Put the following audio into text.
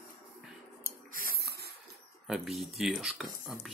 Объедешка.